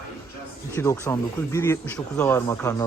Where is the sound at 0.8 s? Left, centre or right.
Centre.